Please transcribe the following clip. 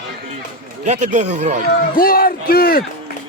Я тебе граю. Бортик!